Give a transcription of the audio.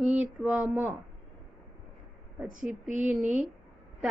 ત્વમ, પછી પી ની.